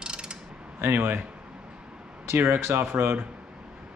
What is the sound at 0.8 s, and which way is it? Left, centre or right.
Speech, right.